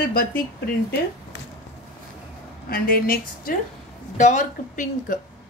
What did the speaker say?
Batik print. And next dark pink.